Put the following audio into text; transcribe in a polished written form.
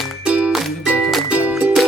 Sandeep Bhausaheb.